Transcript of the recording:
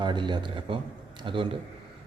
പാടില്ല അത്രേ. അപ്പോൾ അതുകൊണ്ട്.